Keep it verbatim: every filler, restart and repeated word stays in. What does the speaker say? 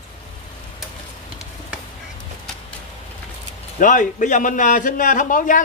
Rồi bây giờ mình xin thông báo giá.